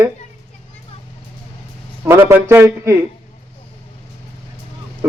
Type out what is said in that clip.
మన పంచాయతీకి.